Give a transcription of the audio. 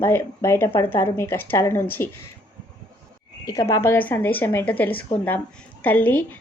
బయటపడతారు మీ కష్టాల నుంచి. ఇక బాబాగారి సందేశం ఏంటో తెలుసుకుందాం. తల్లి.